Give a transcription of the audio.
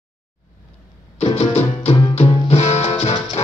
(no speech)